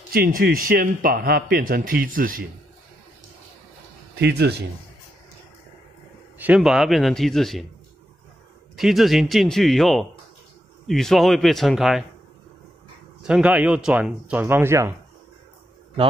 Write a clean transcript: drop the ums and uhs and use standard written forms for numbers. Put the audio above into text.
进去先把它变成 T 字形，T 字形，先把它变成 T 字形，T 字形进去以后，雨刷会被撑开，撑开以后转方向，然后。